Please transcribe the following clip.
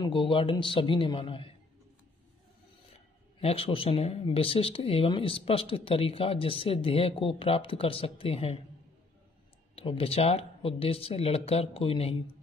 गोगार्डन सभी ने माना है। नेक्स्ट क्वेश्चन है, विशिष्ट एवं स्पष्ट तरीका जिससे ध्येय को प्राप्त कर सकते हैं। तो विचार, उद्देश्य, लड़कर, कोई नहीं।